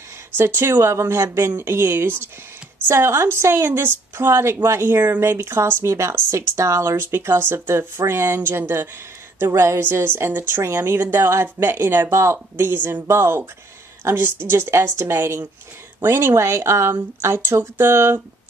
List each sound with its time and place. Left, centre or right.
0.4 s a woman's voice: right